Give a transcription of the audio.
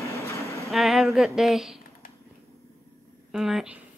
Alright, have a good day. Alright.